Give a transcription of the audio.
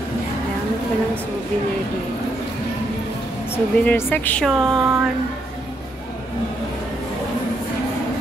Dami palang souvenir dito. Souvenir section.